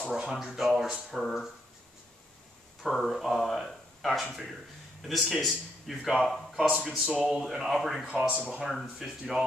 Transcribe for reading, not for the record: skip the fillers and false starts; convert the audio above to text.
or $100 per action figure. In this case, you've got cost of goods sold and operating costs of $150.